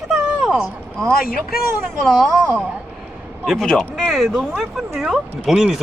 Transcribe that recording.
아, 이렇게 나오는구나. 예쁘죠? 네, 너무 예쁜데요? 본인이.